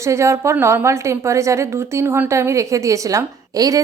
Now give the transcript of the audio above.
বসে যাওয়ার পর নর্মাল টেম্পারেচারে 2-3 ঘন্টা আমি রেখে দিয়েছিলাম। এই।